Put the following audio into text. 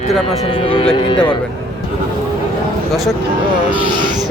করে আপনার সুন্দর সুন্দর গরুগুলো কিনতে পারবেন। দর্শক।